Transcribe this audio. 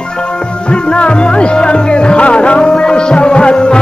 نام سنگ خارا می‌شود.